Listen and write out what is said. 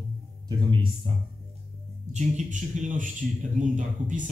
Tego miejsca. Dzięki przychylności Edmunda Kupisa.